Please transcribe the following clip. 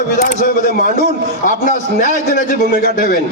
विधानसभेमध्ये मांडून आपणास न्याय देण्याची भूमिका ठेवेन.